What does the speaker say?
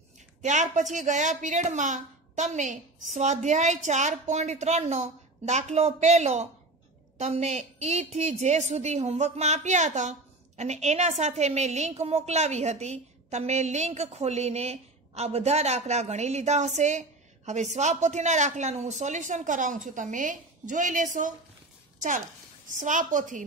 ત્યાર પછી ગયા પીરિયડમાં તમને સ્વાધ્યાય 4.3નો દાખલો પહેલો તમને ઈ થી જે સુધી હોમવર્કમાં આપ્યા હતા અને એના સાથે મેં લિંક મોકલાવી હતી. તમે લિંક ખોલીને આ બધા દાખલા ગણી લીધા હશે. હવે સ્વાપોથીના દાખલાનું હું સોલ્યુશન કરાવું છું, તમે જોઈ લેશો. ચાલો, સ્વાપોથી.